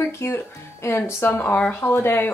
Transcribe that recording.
Cute, and some are holiday.